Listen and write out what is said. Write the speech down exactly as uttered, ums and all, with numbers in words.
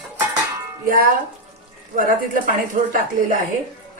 या परातीतलं पाणी थोडं टाकलेलं आहे.